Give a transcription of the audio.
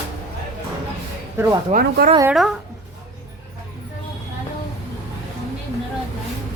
તો રોધવાનું કરો હેડો.